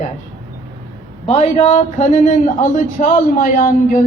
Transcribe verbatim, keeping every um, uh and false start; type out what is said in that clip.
Bayrağı kanının alı çalmayan göz.